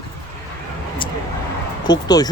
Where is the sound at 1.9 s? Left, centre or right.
Centre.